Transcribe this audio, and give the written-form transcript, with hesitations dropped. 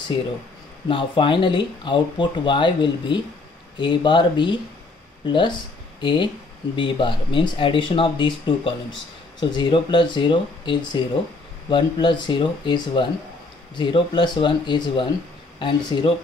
0. Now finally output Y will be A bar B plus A B bar, means addition of these two columns. So 0 plus 0 is 0, 1 plus 0 is 1, 0 plus 1 is 1, and 0.